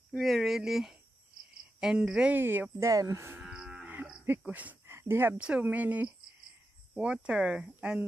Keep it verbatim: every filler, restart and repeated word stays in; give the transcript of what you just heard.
We really envy of them because they have so many water and.